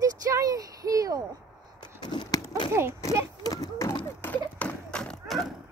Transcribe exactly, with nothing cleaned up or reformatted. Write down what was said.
This giant hill. Okay.